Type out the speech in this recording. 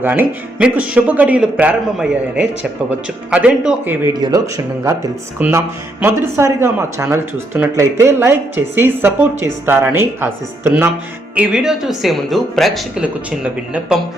కానీ మీకు శుభగడియలు ప్రారంభమయ్యాయనే చెప్పవచ్చు. అదేంటో ఈ వీడియోలో క్షుణ్ణంగా తెలుసుకుందాం. మొదటిసారిగా మా ఛానల్ చూస్తున్నట్లయితే లైక్ చేసి సపోర్ట్ చేస్తారని ఆశిస్తున్నాం. ఈ వీడియో చూసే ముందు ప్రేక్షకులకు చిన్న విన్నపం.